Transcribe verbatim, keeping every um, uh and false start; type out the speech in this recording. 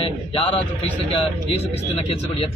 ಯಾರಾದ್ರೂ ಕ್ರೈಸ್ತ ಯೇಸು ಕ್ರಿಸ್ತನ ಕೆಲಸಗಳು.